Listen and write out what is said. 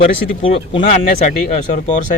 परिस्थिती पुन्हा आणण्यासाठी शरद पवार साहेब.